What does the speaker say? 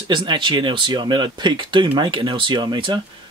Isn't actually an LCR meter. Peak do make an LCR meter.